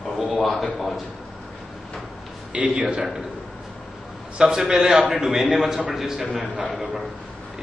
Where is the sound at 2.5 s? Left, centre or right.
Right.